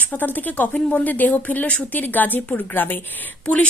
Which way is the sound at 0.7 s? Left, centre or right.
Left.